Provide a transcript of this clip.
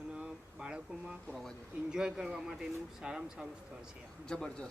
અને બાળકોમાં એન્જોય કરવા માટેનું સારામાં સારું સ્થળ છે આ. જબરજસ્ત.